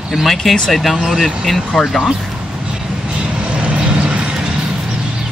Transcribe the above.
In my case, I downloaded InCarDock.